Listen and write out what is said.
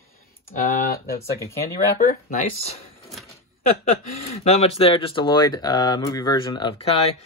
That looks like a candy wrapper. Nice. Not much there, just a Lloyd movie version of Kai.